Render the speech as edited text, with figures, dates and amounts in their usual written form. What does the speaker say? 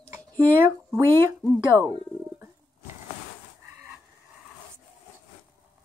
Here we go.